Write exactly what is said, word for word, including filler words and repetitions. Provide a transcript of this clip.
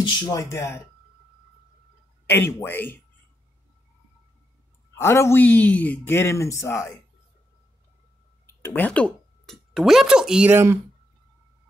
Like that. Anyway, how do we get him inside? Do we have to? Do we have to eat him?